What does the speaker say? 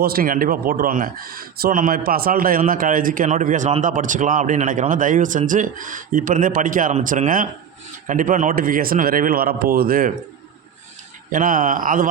Posting கண்டிப்பாக போட்டுருவாங்க. So நம்ம இப்போ அசால்ட்டாக இருந்தால் காலேஜுக்கு நோட்டிஃபிகேஷன் வந்தால் படிச்சுக்கலாம் அப்படின்னு நினைக்கிறவங்க தயவு செஞ்சு இப்போ இருந்தே படிக்க ஆரம்பிச்சிருங்க. கண்டிப்பாக நோட்டிஃபிகேஷன் விரைவில் வரப்போகுது. ஏன்னா அது.